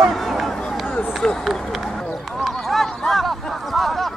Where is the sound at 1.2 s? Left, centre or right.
Centre.